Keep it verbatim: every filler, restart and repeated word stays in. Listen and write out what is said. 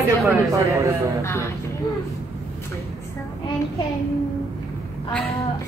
Affordable. Ah, And can uh,